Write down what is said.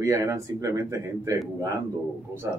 Eran simplemente gente jugando, cosas.